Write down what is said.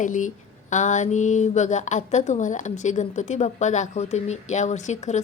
राहिली. आणि बघा, आता तुम्हाला आमचे गणपती बाप्पा दाखवते मी. यावर्षी खरंच.